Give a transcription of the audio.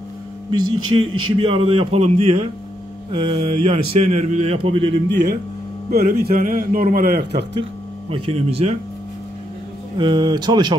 Biz iki işi bir arada yapalım diye, yani S nervü de yapabilelim diye böyle bir tane normal ayak taktık makinemize. Çalışalım.